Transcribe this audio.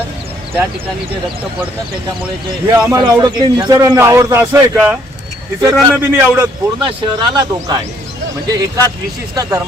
त्या ठिकाणी जे रक्त पडतं त्याच्यामुळे जे हे आम्हाला आवडत नाही, इतरांना आवडतं असं आहे का? इतरांना बी नाही आवडत. पूर्ण शहराला धोका आहे. म्हणजे एकाच विशिष्ट धर्म.